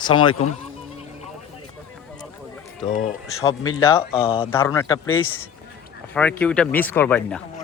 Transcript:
আসসালামু আলাইকুম। তো সব মিল্লা দারুণ একটা প্লেস, আপনারা কেউ এটা মিস করবেন না।